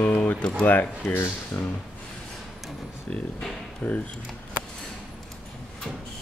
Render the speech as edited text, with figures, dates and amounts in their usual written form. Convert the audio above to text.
With the black here, so let's see. Purge.